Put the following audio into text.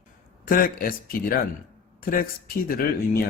Track SPD란 track speed를 의미합니다.